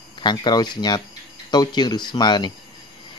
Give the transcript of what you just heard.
ខាងក្រោយសញ្ញាតូចជាងឬស្មើនេះ។